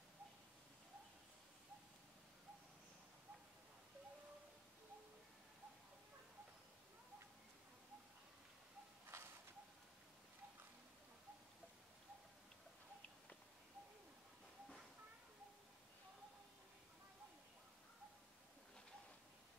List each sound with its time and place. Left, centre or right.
9.1 s bird: right